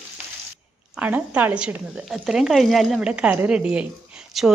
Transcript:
ആണ് താളിച്ചിടുന്നത്. അത്രയും കഴിഞ്ഞാൽ നമ്മുടെ കറി റെഡിയായി.